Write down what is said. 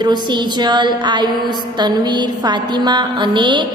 સેજલ, આયુષ, તનવીર, ફાતિમા અને